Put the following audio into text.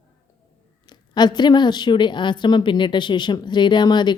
അത്രി മഹർഷിയുടെ ആശ്രമം പിന്നിട്ട ശേഷം ശ്രീരാമാദികൾ.